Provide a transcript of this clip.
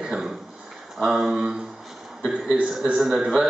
Is an advertisement.